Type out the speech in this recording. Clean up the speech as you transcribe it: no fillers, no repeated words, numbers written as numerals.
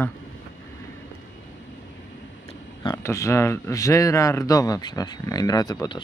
No to Żyrardowa, przepraszam moi drodzy, bo to